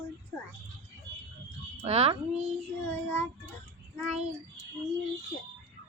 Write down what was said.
हा. नाही.